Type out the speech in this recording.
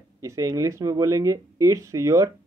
इसे इंग्लिश में बोलेंगे it's your.